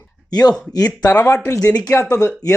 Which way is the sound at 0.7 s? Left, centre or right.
Left.